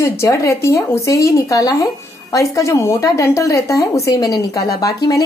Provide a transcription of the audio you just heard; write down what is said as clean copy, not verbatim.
जो जड़ रहती है उसे ही निकाला है और इसका जो मोटा डंठल रहता है उसे ही मैंने निकाला। बाकी मैंने